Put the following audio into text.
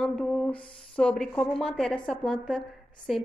Sobre como manter essa planta sempre.